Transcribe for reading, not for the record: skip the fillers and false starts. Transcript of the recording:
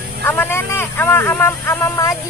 Sama nenek, sama Maji.